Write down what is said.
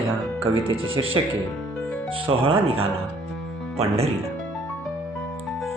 ह्या कवितेचे शीर्षक आहे सोहळा निघाला पंढरीला.